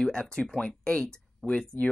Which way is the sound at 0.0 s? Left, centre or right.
Centre.